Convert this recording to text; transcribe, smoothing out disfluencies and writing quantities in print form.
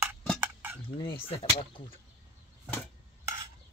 منی سر کور.